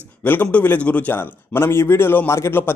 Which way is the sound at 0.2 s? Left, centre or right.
Left.